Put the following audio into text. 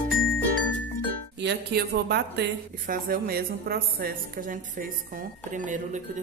E aqui eu vou bater e fazer o mesmo processo que a gente fez com o primeiro liquidificador.